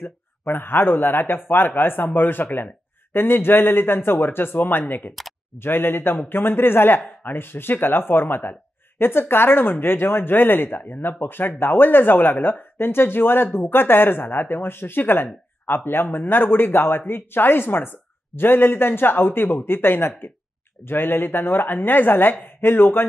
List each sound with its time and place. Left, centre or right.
0.0 s a man's voice: left